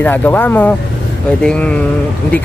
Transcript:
Ginagawa mo, pwedeng hindi.